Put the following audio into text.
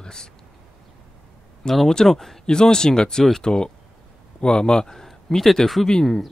です。もちろん依存心が強い人は、見てて不憫。